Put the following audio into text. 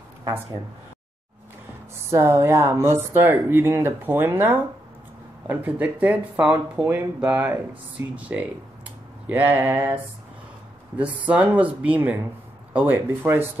Ask him. So yeah, I'm gonna start reading the poem now. Unpredicted Found Poem by CJ. Yes. The sun was beaming. Oh wait, before I start.